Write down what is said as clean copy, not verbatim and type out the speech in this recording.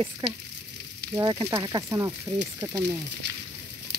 E olha quem tava caçando uma fresca também.